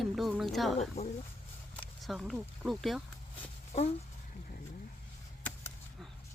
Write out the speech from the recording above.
ลูกนึ่งเจ้า สองลูก ลูกเดียว อ๋อ